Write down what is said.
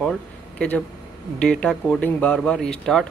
Fault कि जब data coding बार बार restart.